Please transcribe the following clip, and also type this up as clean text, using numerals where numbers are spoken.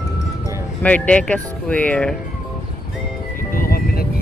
Merdeka Square. Ito kami.